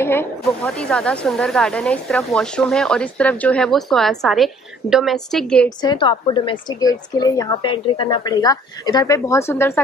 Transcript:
है। बहुत ही ज़्यादा सुंदर गार्डन है। इस तरफ वॉशरूम है और इस तरफ जो है वो सारे डोमेस्टिक गेट्स हैं, तो आपको डोमेस्टिक गेट्स के लिए यहाँ पे एंट्री करना पड़ेगा। इधर पे बहुत सुंदर सा।